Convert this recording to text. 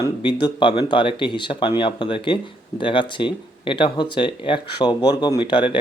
বিদ্যুৎ পাবেন তার একটি হিসাব আমি আপনাদেরকে দেখাচ্ছি। এটা হচ্ছে 100 বর্গ মিটারের।